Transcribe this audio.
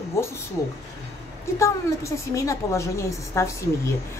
госуслуг. И там написано семейное положение и состав семьи.